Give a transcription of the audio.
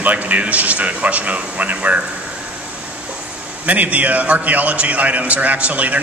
Like to do. It's just a question of when and where. Many of the archaeology items are actually, they're